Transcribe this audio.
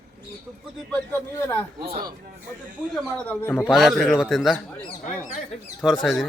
ತುಪ್ಪ ದೀಪ ಇದ್ದ ನೀವೇನಾ? ಮತ್ತೆ ಪೂಜೆ ಮಾಡೋದಲ್ವೇ? ನಮ್ಮ ಪಾದಯಾತ್ರಿಗಳ ವತಿಯಿಂದ ತೋರಿಸ್ತಾ ಇದ್ದೀನಿ.